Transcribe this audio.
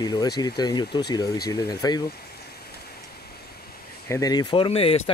Si lo ves en YouTube, si lo ves visible en el Facebook. En el informe de esta